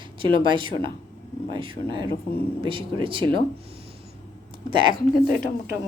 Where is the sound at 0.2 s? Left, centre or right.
Right.